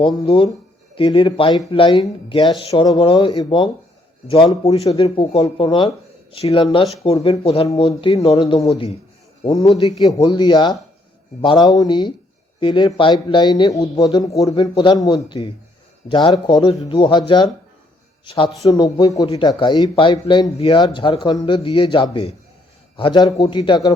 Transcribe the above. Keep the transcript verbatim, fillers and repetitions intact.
বন্দর, তেলের pipeline, gas সরবরাহ এবং জল পরিশোধনের প্রকল্পনার শিলান্যাস করবেন প্রধানমন্ত্রী নরেন্দ্র মোদী। অন্যদিকে হলদিয়া বারাউনি তেলের পাইপলাইনে উদ্বোধন করবেন প্রধানমন্ত্রী, যার খরচ দু হাজার সাতশো নব্বই কোটি টাকা। এই পাইপলাইন বিহার, ঝাড়খণ্ড দিয়ে যাবে। হাজার কোটি টাকার।